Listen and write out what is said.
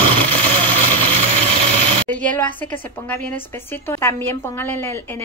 El hielo hace que se ponga bien espesito. También pónganle en